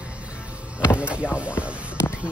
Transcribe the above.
And if y'all want to